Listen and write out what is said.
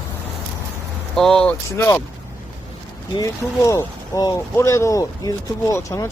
준혁, 니 유튜브, 올해도 니 유튜브.